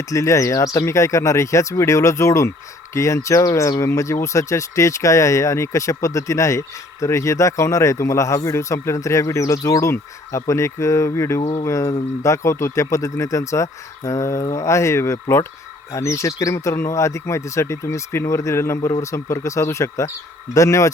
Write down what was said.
घेतलेली आहे. आता मी काय करणार आहे, ह्याच व्हिडिओला जोडून की ह्यांच्या म्हणजे ऊसाच्या स्टेज काय आहे आणि कशा पद्धतीने आहे, तर हे दाखवणार आहे तुम्हाला. हा व्हिडिओ संपल्यानंतर ह्या व्हिडिओला जोडून आपण एक व्हिडिओ दाखवतो, त्या पद्धतीने त्यांचा आहे प्लॉट. आणि शेतकरी मित्रांनो, अधिक माहितीसाठी तुम्ही स्क्रीनवर दिलेल्या नंबरवर संपर्क साधू शकता. धन्यवाद.